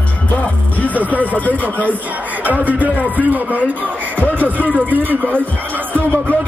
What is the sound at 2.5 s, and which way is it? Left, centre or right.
Speech, right.